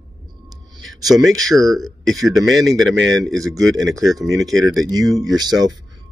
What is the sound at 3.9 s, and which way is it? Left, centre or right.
Speech, centre.